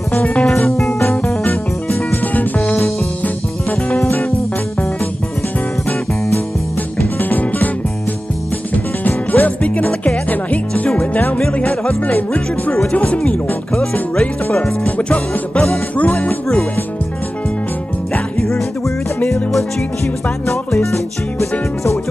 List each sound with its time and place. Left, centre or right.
0.2 s speech: left
0.7 s music: centre
2.3 s music: left
4.0 s music: left
7.2 s music: left
9.0 s music: left
11.5 s speech: left
12.0 s music: left
12.9 s speech: left
16.0 s music: left
20.7 s music: centre